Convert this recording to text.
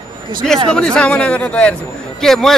त्यसको पनि सामना गर्न तयार छु। के म?